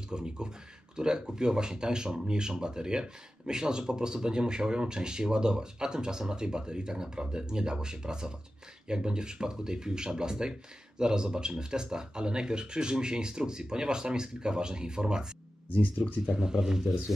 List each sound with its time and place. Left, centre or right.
0.1 s speech: right
16.3 s speech: right